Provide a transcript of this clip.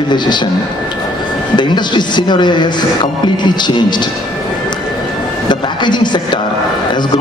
Digitalization, the industry scenario has completely changed. The packaging sector has grown.